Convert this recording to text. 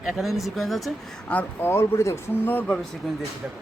এখানে কিন্তু সিকোয়েন্স আছে, আর অল বডি দেখো সুন্দরভাবে সিকোয়েন্স দিয়েছে দেখো।